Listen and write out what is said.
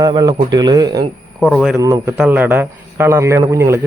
വെള്ളക്കുട്ടികൾ കുറവായിരുന്നു. നമുക്ക് തള്ളയുടെ കളറിലാണ് കുഞ്ഞുങ്ങൾ.